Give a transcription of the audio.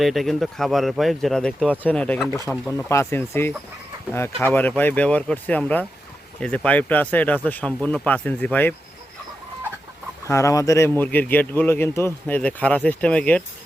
এটা কিন্তু খাবারের পাইপ, যেটা দেখতে পাচ্ছেন এটা কিন্তু সম্পূর্ণ 5 ইঞ্চি খাবারের পাইপ ব্যবহার করছি আমরা। এই যে পাইপটা আছে এটা হচ্ছে সম্পূর্ণ 5 ইঞ্চি পাইপ। আর আমাদের এই মুরগির গেটগুলো কিন্তু এই যে খাড়া সিস্টেমে গেট।